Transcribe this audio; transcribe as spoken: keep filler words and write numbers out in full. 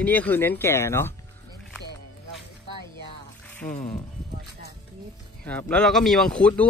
ที่นี่คือเน้นแก่เนาะ เน้นแก่เราไม่ป้ายยา อืม ปลอดสารพิษ ครับ แล้วเราก็มีมังคุดด้วย